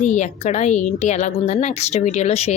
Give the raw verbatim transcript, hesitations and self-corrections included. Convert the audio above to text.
ఎక్కడ, ఏంటి, ఎలాగుందని నెక్స్ట్ వీడియోలో షేర్.